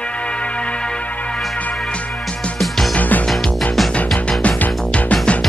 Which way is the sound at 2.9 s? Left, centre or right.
Left.